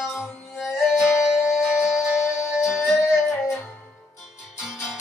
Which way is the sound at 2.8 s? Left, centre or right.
Left.